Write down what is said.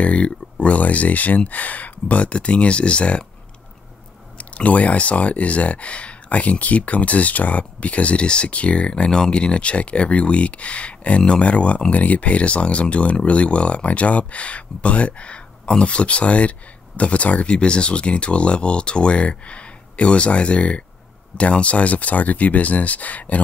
Realization. But the thing is that the way I saw it is that I can keep coming to this job because it is secure and I know I'm getting a check every week, and no matter what, I'm going to get paid as long as I'm doing really well at my job. But on the flip side, the photography business was getting to a level to where it was either downsize the photography business and